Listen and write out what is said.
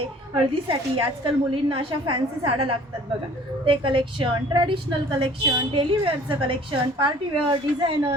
हळदीसाठी आजकाल मुलींना अशा फॅन्सी साड्या लागतात बघा, ते collection, traditional collection, daily वेअरचं collection, party wear, designer.